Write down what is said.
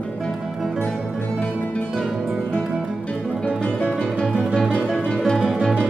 (no speech)